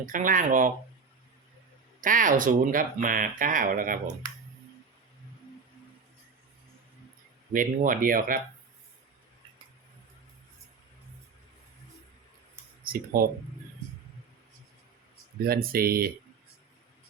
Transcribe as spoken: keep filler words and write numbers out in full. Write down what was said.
ข้างล่างออก เก้าศูนย์ครับมาเก้าแล้วครับผม เว้นงวดเดียวครับ สิบหก เดือนสี่